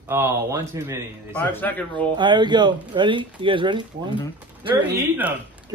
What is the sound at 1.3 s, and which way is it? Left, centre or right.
Speech, centre.